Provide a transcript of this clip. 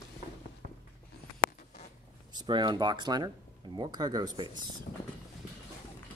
Spray on box liner and more cargo space.